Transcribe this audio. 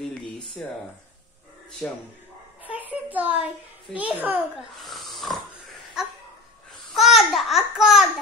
Delícia. Te amo. Fecha os olhos e ronca. Acorda, acorda.